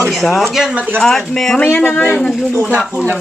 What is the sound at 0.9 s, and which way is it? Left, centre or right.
Speech, centre.